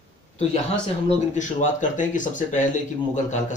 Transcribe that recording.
तो यहाँ से हम लोग इनकी शुरुआत करते हैं कि सबसे पहले कि मुगल काल का।